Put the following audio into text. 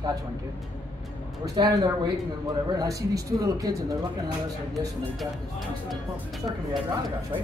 Catch one, kid. We're standing there waiting and whatever, and I see these two little kids, and they're looking at us like this, and they've got this. I said, well, sir, can we have your autographs, right?